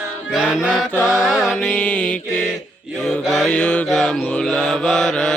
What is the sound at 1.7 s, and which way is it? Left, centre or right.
Mantra, left.